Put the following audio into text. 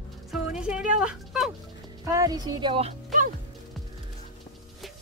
손이 시려워 꽁! 발이 시려워 꽁!